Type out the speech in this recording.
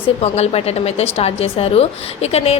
పొంగల్ పెట్టడం అయితే స్టార్ట్ చేశారు. ఇక నేను